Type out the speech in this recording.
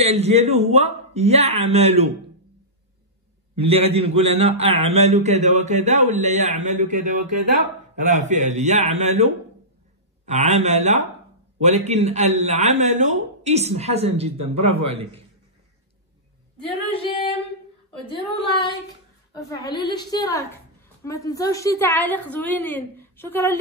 الفعل ديالو هو يعمل. ملي غادي نقول أنا اعمل كذا وكذا ولا يعمل كذا وكذا، راه فعل يعمل، عمل، ولكن العمل اسم. حسن جدا، برافو عليك. ديروا j'aime وديروا like وفعلوا الاشتراك وما تنسوش شي تعاليق زوينين. شكرا.